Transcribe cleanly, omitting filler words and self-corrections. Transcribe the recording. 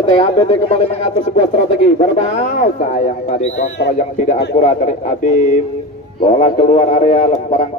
ABT kembali mengatur sebuah strategi berbau. Sayang tadi kontrol yang tidak akurat dari Abib. Bola keluar area, lemparan.